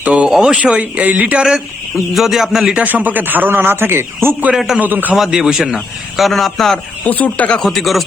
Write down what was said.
তো অবশ্যই এই লিটারের যদি আপনার লিটার সম্পর্কে ধারণা না থাকে, হুক করে একটা নতুন খামার দিয়ে বসেন না, কারণ আপনার প্রচুর টাকা ক্ষতিগ্রস্ত।